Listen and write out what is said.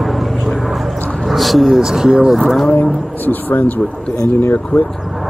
She is Kiera Browning. She's friends with the engineer Quick.